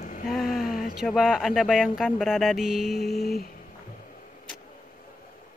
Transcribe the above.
Ya, coba Anda bayangkan berada di